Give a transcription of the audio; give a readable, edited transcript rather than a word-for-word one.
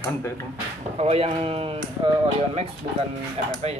Kalau yang Orion Max bukan FFP ya.